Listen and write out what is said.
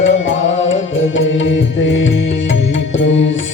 માધવેતિ. Shri.